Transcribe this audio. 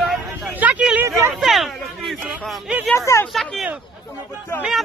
Shaquille, easy yourself. Easy yourself, Shaquille. Me.